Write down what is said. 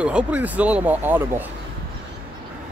Hopefully this is a little more audible.